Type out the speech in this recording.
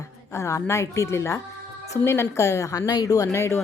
ಅನ್ನ ಇಟ್ಟಿರಲಿಲ್ಲ. ಸುಮ್ಮನೆ ನನ್ನ ಅನ್ನ ಇಡು, ಅನ್ನ ಇಡು.